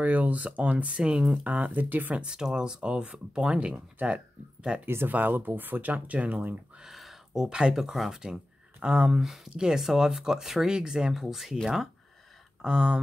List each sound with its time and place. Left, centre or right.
0.0 s speech: right
0.9 s speech: centre
1.4 s speech: right
2.1 s speech: right
4.8 s speech: right
5.4 s speech: right
6.8 s a sound: centre
7.4 s speech: centre
9.1 s speech: centre
12.6 s speech: right